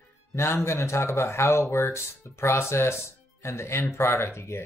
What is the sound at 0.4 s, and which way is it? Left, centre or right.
Speech, left.